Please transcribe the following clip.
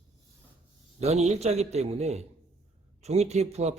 면이 일자이기 때문에 종이 테이프와